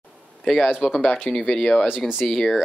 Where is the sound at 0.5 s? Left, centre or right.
Centre.